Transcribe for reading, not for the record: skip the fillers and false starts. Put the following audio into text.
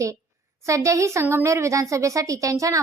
सध्याही संगमनेर विधानसभेसाठी त्यांच्या.